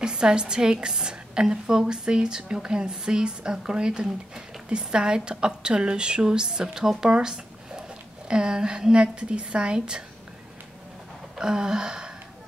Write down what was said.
Besides takes and focus, you can see a great design of the shoes, the toppers, and next design.